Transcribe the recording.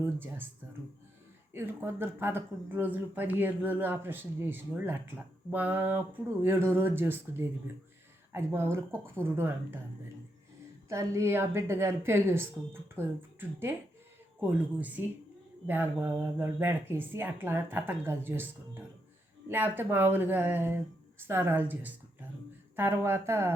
రోజు చేస్తారు. ఇక్కడ కొందరు 11 రోజులు 15 రోజులు ఆపరేషన్ చేసిన వాళ్ళు అట్లా. మా అప్పుడు ఏడో రోజు చేసుకునేది మేము. అది మామూలు కుక్క పురుడు అంటారు దాన్ని. తల్లి ఆ బిడ్డ కానీ పేగు వేసుకొని పుట్టుంటే కోళ్ళు కోసి మేనమామ మెడకేసి అట్లా తతంగాలు చేసుకుంటారు. లేకపోతే మామూలుగా స్నానాలు చేసుకుంటారు. తర్వాత.